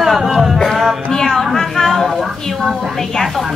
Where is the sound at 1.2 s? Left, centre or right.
Centre.